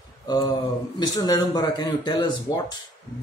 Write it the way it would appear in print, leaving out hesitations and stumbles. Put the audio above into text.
Mr. Nedumpara, can you tell us what